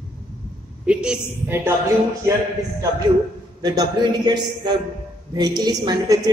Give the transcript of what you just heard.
It is a W, here it is W. The W indicates the vehicle is manufactured.